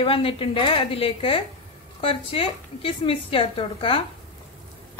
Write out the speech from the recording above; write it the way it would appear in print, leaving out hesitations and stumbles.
വന്നിട്ടുണ്ട്. അതിലേക്ക് കുറച്ച് കിസ്മിസ് ചേർത്ത് കൊടുക്കാം.